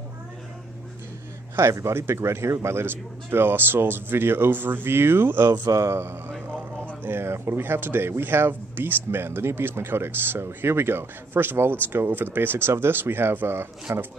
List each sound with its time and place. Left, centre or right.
1.6 s speech: right
5.6 s speech: right
5.9 s speech: right